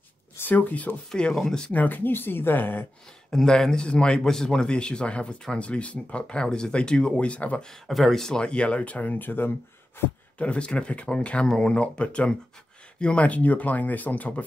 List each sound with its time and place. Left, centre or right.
0.5 s speech: left
1.1 s speech: centre
1.7 s speech: left
3.3 s speech: centre; by 7.6 s left
7.8 s speech: centre
8.4 s speech: left
10.4 s speech: left